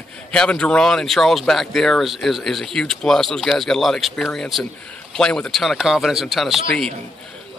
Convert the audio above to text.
Having Duron and Charles back there is a huge plus. Those guys got a lot of experience and playing with a ton of confidence and a ton of speed. And